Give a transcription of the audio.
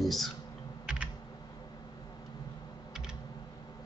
Isso.